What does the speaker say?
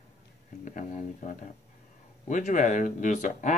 I want to go that. Would you rather lose an arm?